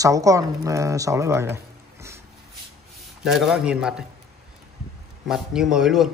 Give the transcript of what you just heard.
6 con 607 này. Đây các bác nhìn mặt này, mặt như mới luôn.